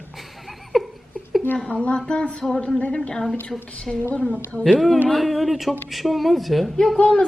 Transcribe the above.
Ya Allah'tan sordum, dedim ki abi çok şey olur mu tavuk Ya öyle çok bir şey olmaz ya. Yok olmaz.